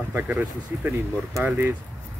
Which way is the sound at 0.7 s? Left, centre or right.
Right.